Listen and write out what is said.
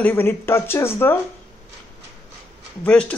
When it touches the waste